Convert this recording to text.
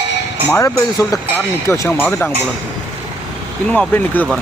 மழை பெய்யுது சொல்லிட்டு கார் நிற்க வச்சாங்க, மறந்துட்டாங்க போல இருக்கு. இன்னும் அப்படியே நிற்குது பாருங்க.